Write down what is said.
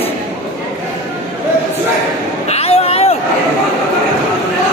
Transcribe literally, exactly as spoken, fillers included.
आयो आयो।